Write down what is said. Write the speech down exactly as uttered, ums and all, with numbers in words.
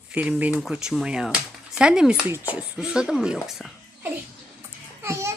Aferin benim koçuma ya. Sen de mi su içiyorsun? Susadın mı yoksa? Hadi. Hayır.